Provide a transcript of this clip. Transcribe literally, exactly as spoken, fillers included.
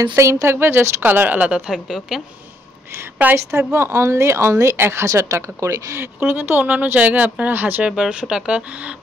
Same থাকবে, just colour আলাদা থাকবে। ওকে, প্রাইস থাকবে অনলি অনলি এক হাজার টাকা করে। এগুলো কিন্তু অন্যান্য জায়গায় আপনারা হাজার বারোশো টাকা।